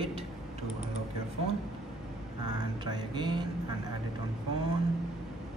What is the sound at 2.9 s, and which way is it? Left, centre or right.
Speech, centre.